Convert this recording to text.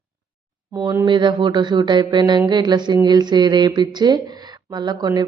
Moon మీద photoshoot అయిపోయినాక ఇట్లా సింగిల్స్ వేయించి మళ్ళీ కొన్ని.